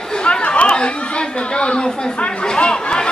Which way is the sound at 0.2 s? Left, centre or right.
Left.